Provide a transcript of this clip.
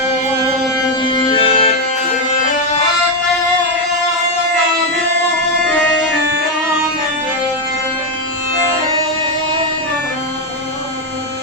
(no speech)